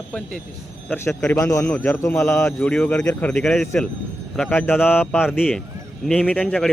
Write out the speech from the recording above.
5633. तर शेतकरी बांधवांनो, जर तुम्हाला जोडी वगैरे जर खरेदी करायची असेल, प्रकाश दादा पारधी नेहमी त्यांच्याकडे.